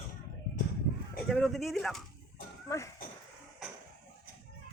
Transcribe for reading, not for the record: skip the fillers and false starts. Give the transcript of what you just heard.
এই যে আমি রোদে দিয়ে দিলাম।